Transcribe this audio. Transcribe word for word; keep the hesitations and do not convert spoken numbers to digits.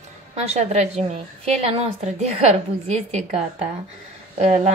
Așa, dragii mei, fielea noastră de harbuz este gata. La